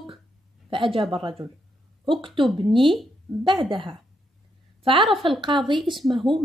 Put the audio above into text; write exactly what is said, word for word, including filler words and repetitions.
فأجاب الرجل: اكتبني بعدها. فعرف القاضي اسمه.